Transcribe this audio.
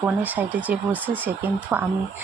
বোনের সাইডে যে বসে সে কিন্তু আমি।